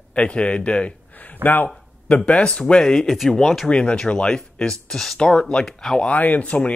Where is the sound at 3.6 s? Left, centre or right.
Left.